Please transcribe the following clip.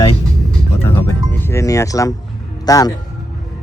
তাই কথা হবে। নিশিরে নিয়ে আসলাম। টান।